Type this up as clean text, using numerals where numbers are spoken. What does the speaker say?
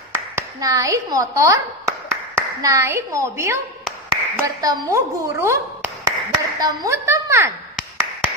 Naik motor, naik mobil, bertemu guru, bertemu teman.